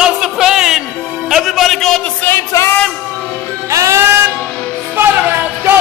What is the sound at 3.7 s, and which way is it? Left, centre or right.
Music, right.